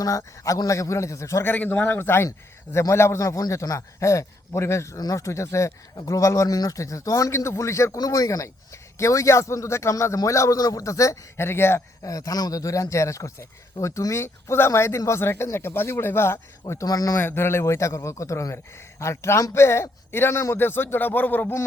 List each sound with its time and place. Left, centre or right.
0.0 s speech: left
1.5 s speech: left
7.9 s speech: left
12.0 s speech: left
16.8 s speech: left
17.2 s speech: left